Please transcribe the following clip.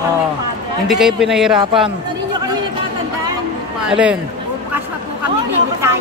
Oh, hindi kayo pinahirapan. Hindi nyo kami natatandaan. Alin? Bukas pa po kami bibitayin.